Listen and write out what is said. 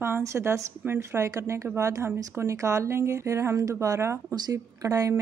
5 से 10 minute fry करने के बाद हम इसको निकाल लेंगे। फिर हम दोबारा उसी कढ़ाई में।